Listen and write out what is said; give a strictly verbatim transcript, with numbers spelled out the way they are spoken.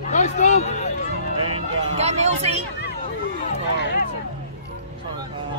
Go, Storm! And, um, Go, Millsy! Oh, what's it? Sorry, uh,